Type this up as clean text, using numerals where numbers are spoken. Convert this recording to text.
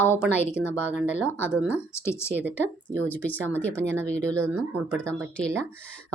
Open ആയിരിക്കുന്ന ഭാഗം ഉണ്ടല്ലോ, അതൊന്ന് സ്റ്റിച്ച് ചെയ്തിട്ട് യോജിപ്പിച്ചാൽ മതി. അപ്പം ഞാൻ ആ വീഡിയോയിലൊന്നും ഉൾപ്പെടുത്താൻ പറ്റിയില്ല.